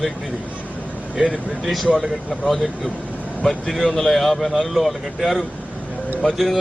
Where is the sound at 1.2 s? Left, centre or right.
Centre.